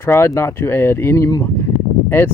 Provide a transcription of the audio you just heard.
Tried not to add